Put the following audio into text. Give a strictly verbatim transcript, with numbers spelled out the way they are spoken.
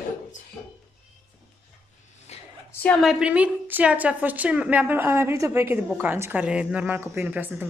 Și am mai primit ceea ce a fost cel mai... Mi-am am mai primit o pereche de bocanci, care normal copiii nu prea sunt în